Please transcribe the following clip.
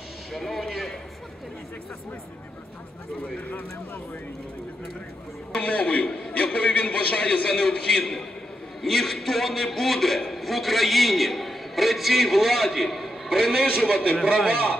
Шановні мовою, якою він вважає за необхідне. Ніхто не буде в Україні при цій владі принижувати права.